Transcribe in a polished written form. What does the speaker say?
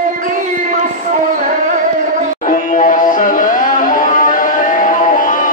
مقيم الصلاة. والسلام.